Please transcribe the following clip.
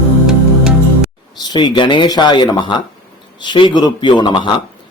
ஸ்ரீ கணேசாய நமஹ. ஸ்ரீ குருப்யோ நமஹ.